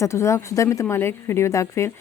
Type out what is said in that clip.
सुद्धा मी तुम्हाला एक व्हिडिओ दाखवेल.